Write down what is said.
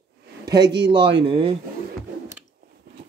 Peggy Liner.